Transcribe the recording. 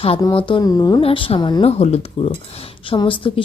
স্বাদ মতো নুন আর সামান্য হলুদ গুঁড়ো। সমস্ত কিছু।